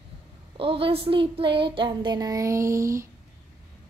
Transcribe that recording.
Obviously plate, and then I